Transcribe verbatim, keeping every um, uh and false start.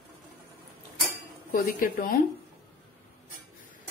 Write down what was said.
கொதிக்கட்டும்.